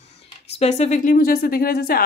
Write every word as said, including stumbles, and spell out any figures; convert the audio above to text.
Specifically मुझे ऐसे दिख रहा है जैसे।